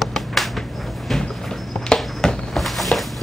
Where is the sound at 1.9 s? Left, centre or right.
Centre.